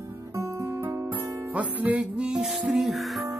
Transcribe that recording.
Последний штрих.